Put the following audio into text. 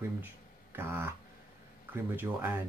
Grimmjow and